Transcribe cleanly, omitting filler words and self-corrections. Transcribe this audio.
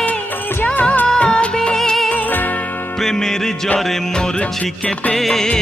যাবে। প্রেমের জ্বরে মরছি কেঁপে।